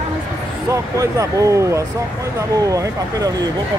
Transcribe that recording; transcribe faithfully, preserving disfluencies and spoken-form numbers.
Só coisa boa, só coisa boa. Vem pra Feira Livre. Vou comprar.